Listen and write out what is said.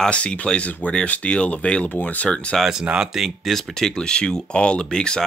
I see places where they're still available in certain sizes. And I think this particular shoe, all the big